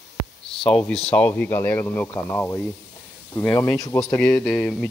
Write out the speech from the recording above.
Salve, salve galera do meu canal aí. Primeiramente eu gostaria de me